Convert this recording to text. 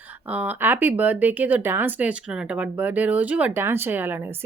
Happy బర్త్డేకి ఏదో dance నేర్చుకున్నాడట. వాడి బర్త్డే రోజు వాడు డాన్స్ చేయాలనేసి.